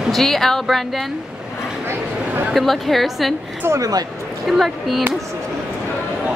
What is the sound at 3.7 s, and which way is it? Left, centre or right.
Speech, right.